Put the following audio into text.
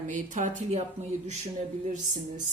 Tatil yapmayı düşünebilirsiniz.